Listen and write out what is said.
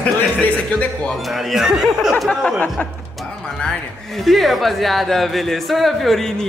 Dois desse aqui eu decolo. Uma Nárnia. E aí, rapaziada, beleza? Sou eu, Fiorini.